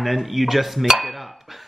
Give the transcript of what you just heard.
And then you just make it up.